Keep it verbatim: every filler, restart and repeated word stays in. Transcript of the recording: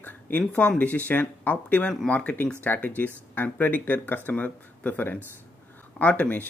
Informed decision, optimal marketing strategies, and predicted customer preference. Automation.